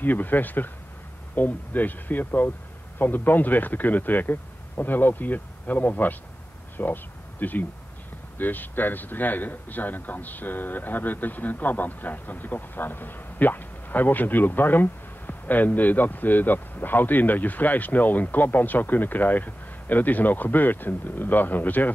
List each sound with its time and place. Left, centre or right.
0.0 s a man's voice: left